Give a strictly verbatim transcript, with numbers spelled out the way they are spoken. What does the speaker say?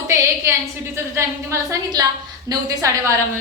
ते एक आहे आणि स्वीटूचा टायमिंग तुम्हाला सांगितला नऊ ते साडेबारा.